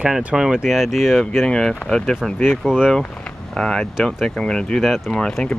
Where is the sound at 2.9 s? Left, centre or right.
Centre.